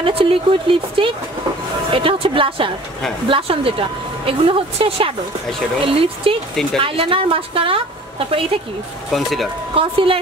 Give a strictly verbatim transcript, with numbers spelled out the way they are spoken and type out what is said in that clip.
হচ্ছে liquid lipstick, এটা হচ্ছে ব্লাশার, হ্যাঁ। ব্লাশন যেটা, এগুলো হচ্ছে shadow, Eyeshadow, lipstick, তিনটা। আইলাইনার, মাস্কারা, তারপর এটা কি? কনসিলার। কনসিলার।